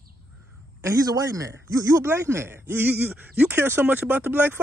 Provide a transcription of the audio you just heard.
And he's a white man. You a black man. You care so much about the black